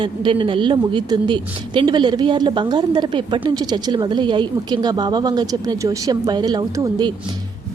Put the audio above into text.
2 నెలల్లో ముగుతుంది. 2026లో బంగారం ధరపై ఇప్పటి నుంచి చర్చలు మొదలయ్యాయి. ముఖ్యంగా బాబా వంగ చెప్పిన జోస్యం వైరల్ అవుతూ ఉంది.